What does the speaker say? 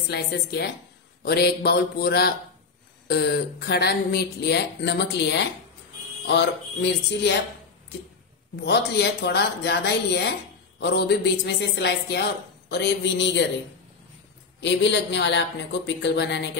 Slices किया है और एक बाउल पूरा खड़ा मीट लिया है, नमक लिया है और मिर्ची लिया है, बहुत लिया है, थोड़ा ज्यादा ही लिया है और वो भी बीच में से स्लाइस किया है। और ये विनीगर है, ये भी लगने वाला है अपने को पिकल बनाने के।